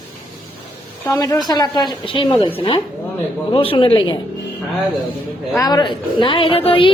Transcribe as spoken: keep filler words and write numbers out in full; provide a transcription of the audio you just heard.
টমেটোর স্যালাডটা সেই মজা হয়েছে না? অনেক। রসুনের লেগে। খায় দাও তুমি। আবার না, এটা তো।